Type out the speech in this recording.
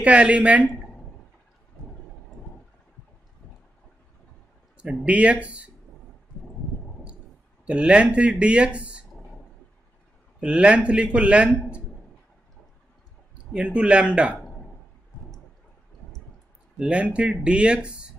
का element dx, तो length is dx, length लिखो, length into lambda, length is dx।